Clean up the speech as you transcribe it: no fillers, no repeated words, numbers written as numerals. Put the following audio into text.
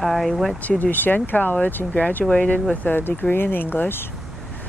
I went to Duchesne College and graduated with a degree in English.